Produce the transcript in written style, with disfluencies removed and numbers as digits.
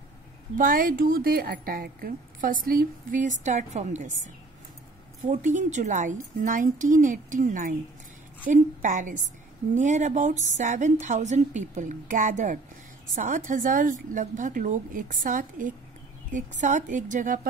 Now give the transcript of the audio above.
Why do they attack? Firstly, we start from this. 14 July 1989 in Paris, near about 7,000 people gathered. 7,000 लगभग लोग एक साथ एक जगह पर।